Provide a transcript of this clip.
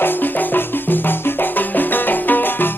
(no speech)